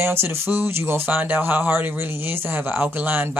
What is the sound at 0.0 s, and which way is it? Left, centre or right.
Speech, right.